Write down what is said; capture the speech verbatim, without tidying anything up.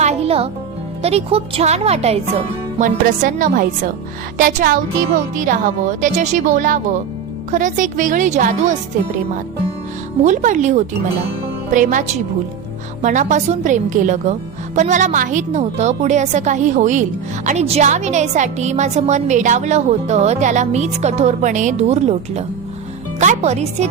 पाहिलं तरी खूप छान वाटायचं, मन प्रसन्न व्हायचं. त्याच्या अवतीभोवती राहावं, त्याच्याशी बोलावं, खरंच एक वेगळी जादू असते प्रेमात. भूल पडली होती मला, प्रेमाची भूल. मनापासून प्रेम केलं ग, पण मला माहीत नव्हतं पुढे असं काही होईल. आणि ज्या विनयसाठी माझं मन वेडावलं होतं त्याला मीच कठोरपणे दूर लोटलं. काय परिस्थिती.